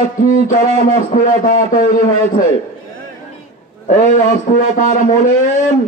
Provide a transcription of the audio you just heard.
একটি চরম অস্থিরতা তৈরি হয়েছে। এই অস্থিরতার মূলে।